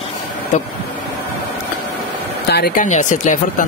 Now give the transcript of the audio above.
Untuk tarikan ya seat lever.